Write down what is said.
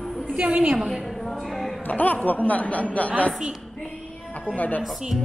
Itu yang ini ya, Bang? Nggak tahu aku nggak Nasi. Aku nggak ada. Nasi.